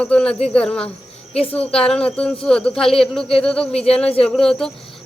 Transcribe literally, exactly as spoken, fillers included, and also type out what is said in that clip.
તો નથી ઘરમાં કે શું કારણ હતું ને શું હતું. ખાલી એટલું કહેતો હતો કે બીજાનો ઝઘડો હતો.